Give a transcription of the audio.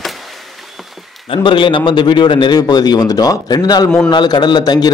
நண்பர்களே, நம்ம இந்த வீடியோட நிறைவு பகுதிக்கு வந்துட்டோம். 2 நாள் 3 நாள் கடல்ல தங்கி